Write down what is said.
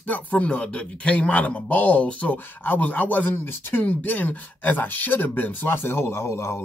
Up from the came out of my balls, so I wasn't as tuned in as I should have been. So I said, hold on.